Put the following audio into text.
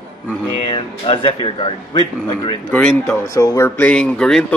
And a Zephyr Guard with a Gorinto. Gorinto. So we're playing Gorinto